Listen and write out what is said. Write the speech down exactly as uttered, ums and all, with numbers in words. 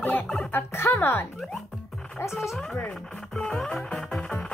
Yeah, oh, come on! That's just rude.